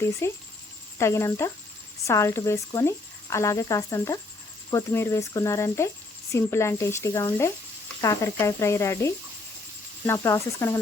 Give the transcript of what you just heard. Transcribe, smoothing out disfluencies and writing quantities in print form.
తీసి తగినంత సాల్ట్ వేసుకొని అలాగే కాస్తంత కొత్తిమీర వేసుకున్నారంటే సింపుల్ అండ్ టేస్టీగా ఉండే కాకరకాయ ఫ్రై రెడీ. నా ప్రాసెస్ కనుక.